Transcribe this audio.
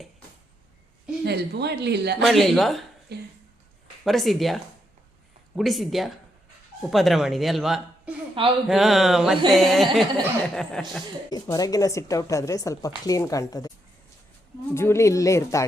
Help ಮಾಡಲಿಲ್ಲ. ಮಾಡಲಿಲ್ವಾ? ಒರೆಸಿದ್ಯಾ? ಗುಡಿಸಿದ್ಯಾ? ಉಪದ್ರ ಮಾಡಿದೆ ಅಲ್ವಾ? ಹೌದು. ಮತ್ತೆ ಹೊರಗಿನ ಸಿಟ್ಔಟ್ ಆದರೆ ಸ್ವಲ್ಪ ಕ್ಲೀನ್ ಕಾಣ್ತದೆ. ಜೂಲಿ ಇಲ್ಲೇ ಇರ್ತಾಳೆ.